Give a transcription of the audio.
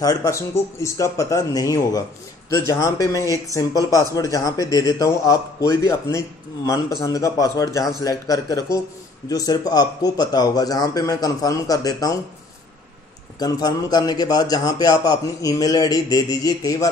Third person को इसका पता नहीं होगा। तो जहाँ पे मैं एक सिंपल पासवर्ड जहाँ पे दे देता हूँ, आप कोई भी अपने मनपसंद का पासवर्ड जहाँ सेलेक्ट करके रखो जो सिर्फ आपको पता होगा। जहाँ पे मैं कंफर्म कर देता हूँ। कंफर्म करने के बाद जहाँ पे आप अपनी ईमेल आईडी दे दीजिए। कई बार।